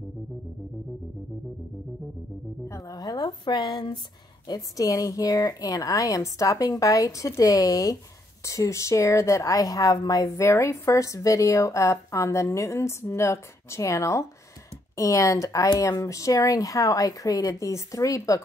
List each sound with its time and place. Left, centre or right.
2.7 s music: left
3.0 s a sound: left
4.5 s a woman's voice: left